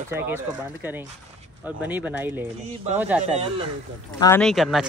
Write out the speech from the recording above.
सोचा कि इसको बंद करें और बनी बनाई ले लें। क्यों चाचा जी? हाँ, नहीं करना।